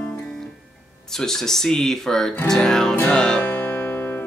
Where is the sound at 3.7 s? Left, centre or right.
Left.